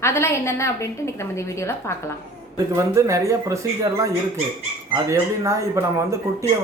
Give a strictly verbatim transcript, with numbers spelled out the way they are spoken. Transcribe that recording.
அதெல்லாம் என்னென்ன அப்படின்ட்டு இன்னைக்கு நம்ம இந்த வீடியோவில் பார்க்கலாம். இதுக்கு வந்து நிறைய ப்ரொசீஜர்லாம் இருக்குது. அது எப்படின்னா, இப்போ நம்ம வந்து குட்டியை.